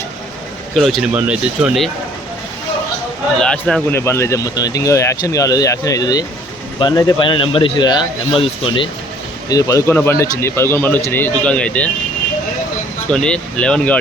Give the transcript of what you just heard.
ఇక్కడ వచ్చిన బండ్లు అయితే చూడండి. లాస్ట్ దాకా ఉన్నాయి బండ్లు అయితే మొత్తం అయితే. ఇంకా యాక్షన్ కాలేదు, యాక్షన్ అవుతుంది. బండ్లు అయితే పైన నెంబర్ వేసి కదా, నెంబర్ చూసుకోండి. ఇది 11 బండి వచ్చింది, 11 బండ్లు వచ్చినాయి దుకాణానికి అయితే చూసుకోండి. 11 గాడి.